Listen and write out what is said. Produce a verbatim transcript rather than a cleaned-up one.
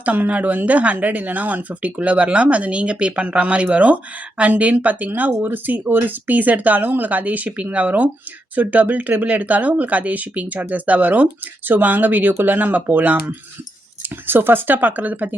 தமிழ்நாடு வந்து ஹண்ட்ரட் இல்லைனா ஒன் ஃபிஃப்டிக்குள்ளே வரலாம். அது நீங்கள் பே பண்ணுற மாதிரி வரும். அண்ட் then பார்த்தீங்கன்னா ஒரு சி ஒரு பீஸ் எடுத்தாலும் உங்களுக்கு அதே ஷிப்பிங் தான் வரும். So double, triple எடுத்தாலும் உங்களுக்கு அதே ஷிப்பிங் சார்ஜஸ் தான் வரும். ஸோ வாங்க, வீடியோக்குள்ளே நம்ம போகலாம். ஸோ ஃபஸ்ட்டாக பார்க்குறது பார்த்தீங்கன்னா.